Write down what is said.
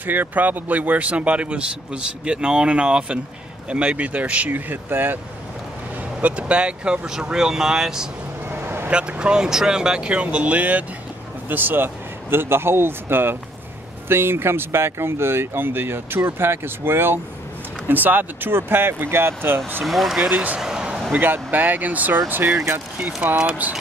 Here, probably where somebody was getting on and off, and maybe their shoe hit that. But the bag covers are real nice. Got the chrome trim back here on the lid of this. The whole theme comes back on the Tourpak as well. Inside the Tourpak, we got some more goodies. We got bag inserts here. We got the key fobs.